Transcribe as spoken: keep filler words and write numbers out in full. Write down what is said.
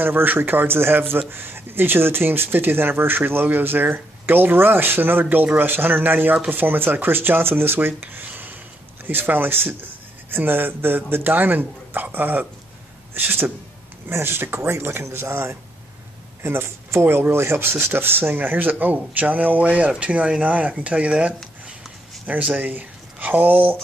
Anniversary cards that have the, each of the team's fiftieth anniversary logos there. Gold Rush, another Gold Rush, one hundred ninety yard performance out of Chris Johnson this week. He's finally in the, the, the diamond. Uh, it's just a, man, it's just a great looking design. And the foil really helps this stuff sing. Now here's a, oh, John Elway out of two ninety-nine, I can tell you that. There's a Hall.